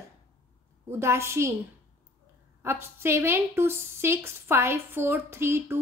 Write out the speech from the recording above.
उदासीन। अब 7 2 6 5 4 3 2।